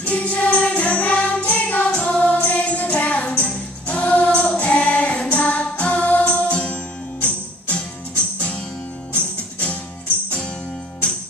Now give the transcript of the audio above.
You turn around, dig a hole in the ground. O M O.